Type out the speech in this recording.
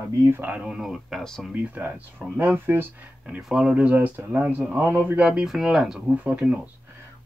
Beef. I don't know if that's some beef that's from Memphis and they followed his ass to Atlanta. I don't know if he got beef in Atlanta. Who fucking knows?